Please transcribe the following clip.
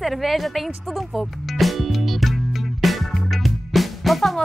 Cerveja, tem de tudo um pouco. O famoso.